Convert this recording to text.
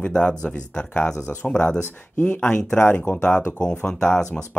Convidados a visitar casas assombradas e a entrar em contato com fantasmas.